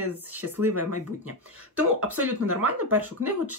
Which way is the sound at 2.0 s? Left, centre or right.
Right.